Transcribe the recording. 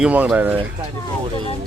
อยู่หม่องใดเลย